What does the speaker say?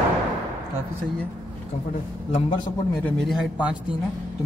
काफ़ी सही है, comfortable. Lumbar support, मेरी हाइट 5'3" है तो।